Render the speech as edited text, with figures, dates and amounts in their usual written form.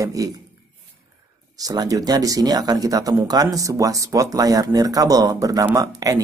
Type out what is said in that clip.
HDMI. Selanjutnya di sini akan kita temukan sebuah spot layar nirkabel bernama